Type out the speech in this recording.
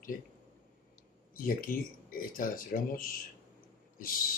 ¿Sí? Y aquí esta la cerramos. Es.